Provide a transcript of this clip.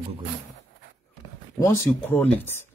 Google now. Once you crawl it.